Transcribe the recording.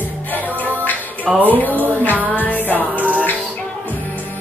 Oh my gosh.